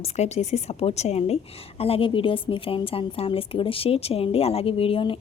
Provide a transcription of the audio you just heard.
Subscribe చేసి support చేయండి. అలాగే videos me friends and ఫ్యామిలీస్కి కూడా షేర్ చేయండి. అలాగే వీడియోని.